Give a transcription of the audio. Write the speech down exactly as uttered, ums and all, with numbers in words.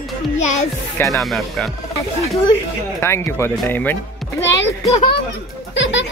Yes. क्या नाम है आपका? Thank you for the diamond. Welcome.